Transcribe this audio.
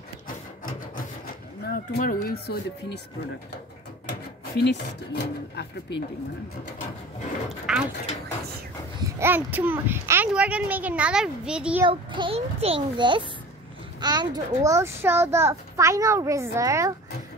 Now tomorrow we'll show the finished product. Finished after painting. I told you. And we're gonna make another video painting this, and we'll show the final result.